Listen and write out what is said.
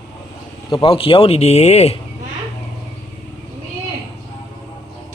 กระเป๋าเขียวดีๆ